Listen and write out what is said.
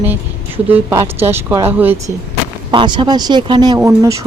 শুধুই পাট চাষ করা হয়েছে। পাশাপাশি এখানে অন্য।